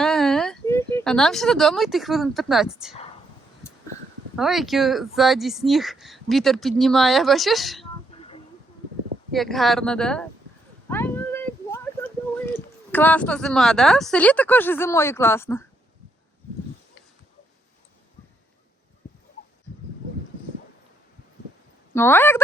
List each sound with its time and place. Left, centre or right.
0.0 s speech: centre
4.4 s speech: centre
8.1 s a sound: centre
9.3 s speech: centre
10.8 s a sound: centre
12.5 s speech: centre
21.9 s speech: centre